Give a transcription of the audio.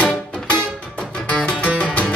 (no speech)